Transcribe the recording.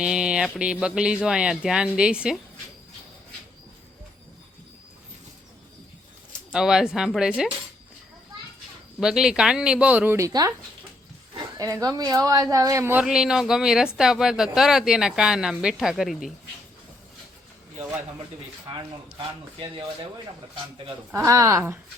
એ આપણી બગલી જો અહીંયા ધ્યાન દે છે, અવાજ સાંભળે છે. બગલી કાનની બહુ રૂડી કા, એને ગમે અવાજ આવે મોરલીનો, ગમે રસ્તા પર, તો તરત એના કાન આમ બેઠા કરી દે. એ અવાજ સાંભળતી પછી ખાંડનું સેજ અવાજ આવ્યો હોય ને, આપણે ખાંડ તગારું. હા.